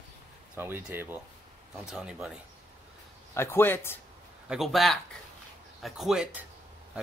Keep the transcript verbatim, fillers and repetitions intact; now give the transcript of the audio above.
It's my weed table. Don't tell anybody. I quit. I go back. I quit. I